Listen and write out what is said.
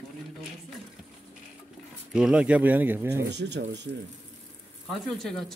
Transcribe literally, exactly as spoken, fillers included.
Dur lan, gel bu yana gel, bu yana gel. Çalışıyor çalışıyor. Kaç ölçek?